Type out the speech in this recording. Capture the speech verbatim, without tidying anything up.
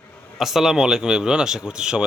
আসসালামু আলাইকুম এভরিওয়ান, আশা করছি সবাই।